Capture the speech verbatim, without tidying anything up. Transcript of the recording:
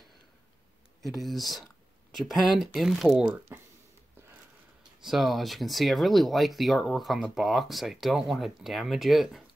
It is Japan Import. So, as you can see, I really like the artwork on the box. I don't want to damage it.